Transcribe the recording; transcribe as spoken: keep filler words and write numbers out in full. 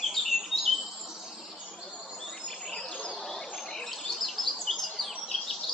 (no speech)